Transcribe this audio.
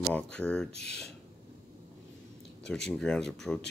Small curds, 13 grams of protein.